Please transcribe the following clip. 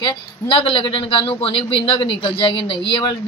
है। नग लिकड़न का नू कोनी भी नग निकल जाएंगे, नहीं, ये वाला।